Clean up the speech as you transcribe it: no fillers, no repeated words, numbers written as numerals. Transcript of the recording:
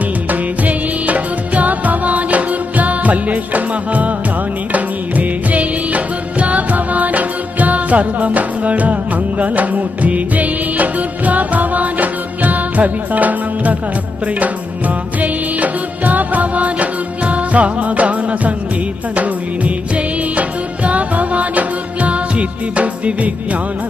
నీవే. జై దుర్గా భవాని దుర్గా. మల్లేశ్వర మహారాణి నీవే. జై దుర్గా భవాని దుర్గా. సర్వమంగళ మంగళమూర్తి. జై దుర్గా భవాని దుర్గా. కవితానందక ప్రియమ్మ. జై దుర్గా భవాని దుర్గా. సామగాన సంగీతలోలిని. జై దుర్గా భవాని దుర్గా. సిద్ధి బుద్ధి విజ్ఞాన.